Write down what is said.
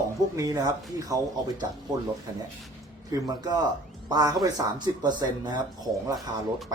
ของพวกนี้นะครับที่เขาเอาไปจัดพ่นรถคันนี้ คือมันก็ปาเข้าไป 30%นะครับของราคารถ